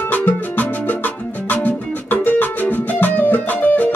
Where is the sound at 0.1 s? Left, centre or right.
Left.